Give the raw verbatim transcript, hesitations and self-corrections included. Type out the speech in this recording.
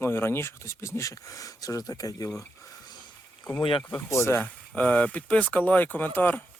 Раніше, хтось пізніше. Це вже таке діло. Кому як виходить. Все. Е, Підписка, лайк, коментар.